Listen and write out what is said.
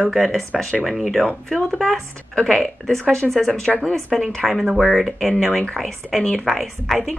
Good, especially when you don't feel the best. Okay, this question says, I'm struggling with spending time in the Word and knowing Christ. Any advice? I think